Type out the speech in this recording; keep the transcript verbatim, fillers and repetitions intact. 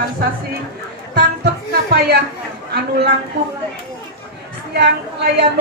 Sasih tangtos kapayah anu langkung siang kalayan.